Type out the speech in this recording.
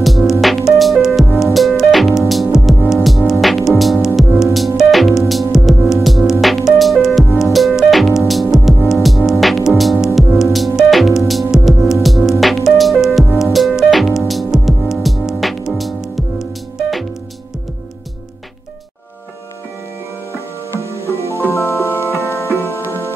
(no speech)